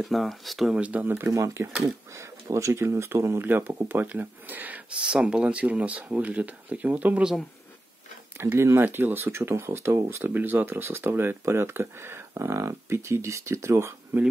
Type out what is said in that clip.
На стоимость данной приманки, ну, в положительную сторону для покупателя. Сам балансир у нас выглядит таким вот образом. Длина тела с учетом хвостового стабилизатора составляет порядка 53 мм.